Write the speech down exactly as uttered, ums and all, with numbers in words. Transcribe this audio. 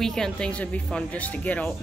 Weekend things would be fun just to get out.